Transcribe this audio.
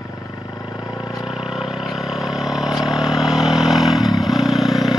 (no speech)